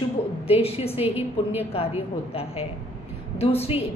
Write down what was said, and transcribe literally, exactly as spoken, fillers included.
शुभ उद्देश्य से ही पुण्य कार्य होता है। दूसरी।